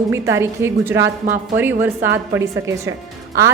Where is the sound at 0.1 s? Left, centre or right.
Centre.